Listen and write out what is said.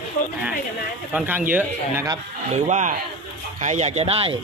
ค่อนข้างเยอะนะครับ หรือว่าใครอยากจะได้